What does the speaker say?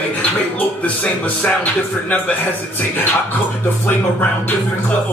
May look the same but sound different, never hesitate. I cook the flame around different, clever.